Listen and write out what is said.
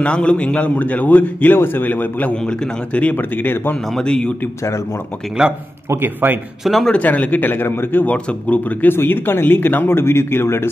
நாங்களும் எங்களால் முடிஞ்ச அளவு இலவச வேலை வாய்ப்புகளை உங்களுக்கு நாங்கள் தெரியப்படுத்திக்கிட்டே இருப்போம் நமது யூடியூப் சேனல் மூலம். ஓகேங்களா? Okay, fine. So நம்மளோட சேனலுக்கு டெலிகிராம் இருக்குது, வாட்ஸ்அப் குரூப் இருக்குது. ஸோ இதுக்கான லிங்க் நம்மளோட வீடியோ கீழே உள்ள